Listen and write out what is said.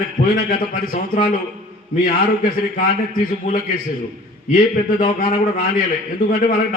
పోయిన గత 10 సంవత్సరాలు మీ ఆరోగ్యశ్రీ కార్డుని తీసి మూలకేసారు. ఏ పెద్ద దవాఖానా కూడా రానియలే. ఎందుకంటే వాళ్ళకి.